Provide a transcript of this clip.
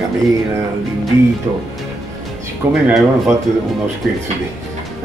Pergamena, l'invito, siccome mi avevano fatto uno scherzo di